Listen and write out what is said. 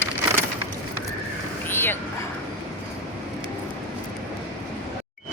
Ayan.